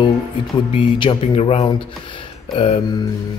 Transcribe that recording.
It would be jumping around.